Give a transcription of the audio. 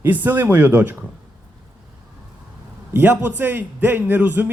Ісцели мою дочку. Я по цей день не розумію.